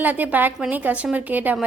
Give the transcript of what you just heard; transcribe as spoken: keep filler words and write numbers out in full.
எல்லாத்தையும் பேக் பண்ணி கஸ்டமர் கேட்ட மாதிரி.